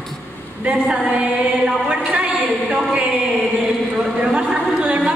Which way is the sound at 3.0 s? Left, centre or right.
Centre.